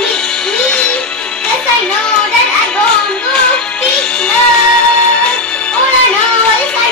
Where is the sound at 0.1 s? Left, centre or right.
Centre.